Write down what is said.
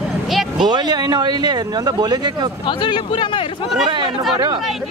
भोलि होइन, अहिले हेर्ने हो नि त, भोलि के? हजुरले पुरा नहेर्नुहोस्। पुरा हेर्नु पर्यो।